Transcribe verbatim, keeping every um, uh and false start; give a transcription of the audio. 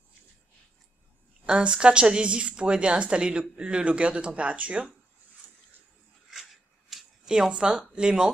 Un scratch adhésif pour aider à installer le, le logger de température. Et enfin, l'aimant.